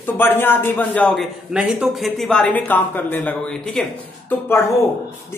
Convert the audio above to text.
तो बढ़िया आदमी बन जाओगे, नहीं तो खेती बाड़ी में काम करने लगोगे, ठीक है। तो पढ़ो।